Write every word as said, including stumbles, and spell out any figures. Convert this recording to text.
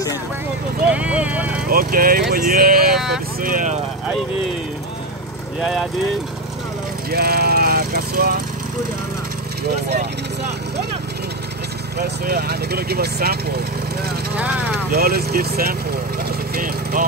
Okay, we're here for the suya. How you doing? Yeah, yeah, did. Yeah, kasuwa. Yauwa. This is fresh suya, and they're gonna give us sample. Yeah. They always give sample. That's the thing. Oh.